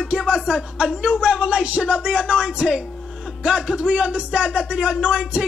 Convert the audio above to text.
Give us a new revelation of the anointing. God, because we understand that the anointing